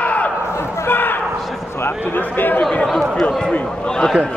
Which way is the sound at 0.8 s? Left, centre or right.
Left.